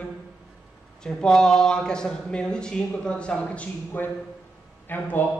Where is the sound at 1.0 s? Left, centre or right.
Centre.